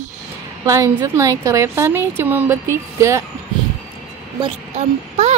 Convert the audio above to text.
Lanjut naik kereta nih, cuma bertiga. Berempat.